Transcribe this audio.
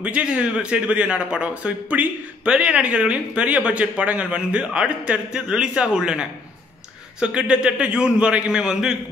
விஜய் சேதுபதி அண்ணாட படம். ஸோ இப்படி பெரிய நடிகர்களின் பெரிய பட்ஜெட் படங்கள் வந்து அடுத்தடுத்து ரிலீஸாக உள்ளன. ஸோ கிட்டத்தட்ட ஜூன் வரைக்குமே வந்து.